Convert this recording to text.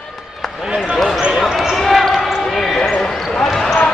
Don't let him go. Don't let him go.